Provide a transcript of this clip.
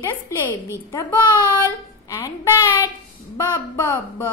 Let us play with the ball and bat. B, B, B.